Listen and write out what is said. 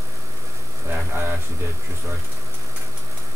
I actually did. True story.